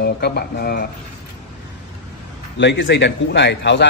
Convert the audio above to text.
Các bạn lấy cái dây đèn cũ này tháo ra.